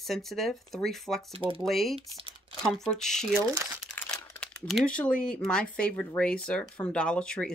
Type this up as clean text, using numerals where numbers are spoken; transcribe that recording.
Sensitive, 3 flexible blades, Comfort Shield. Usually my favorite razor from Dollar Tree.